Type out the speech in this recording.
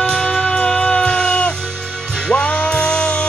Wow!